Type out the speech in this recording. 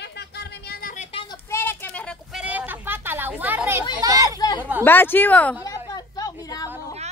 Esta Carmen me anda retando, espere que me recupere esta pata, la voy a retar. Va, chivo. Ya pasó, mira vos.